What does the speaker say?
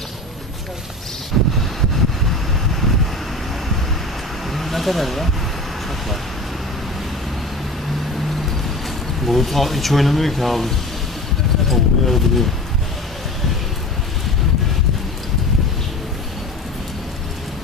Bunun ne kadar var? Çok var. Bulut hiç oynamıyor ki abi. Olduğu yerde duruyor.